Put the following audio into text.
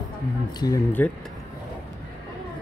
Siam Gate.